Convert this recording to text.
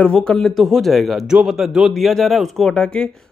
वो कर ले तो हो जाएगा। जो दिया जा रहा है उसको हटा के।